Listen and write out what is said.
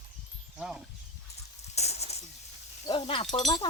อ้าว เออน่าเปิดมาท